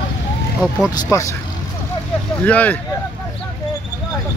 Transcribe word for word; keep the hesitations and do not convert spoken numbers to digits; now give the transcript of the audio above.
Olha o ponto dos parceiros. E aí?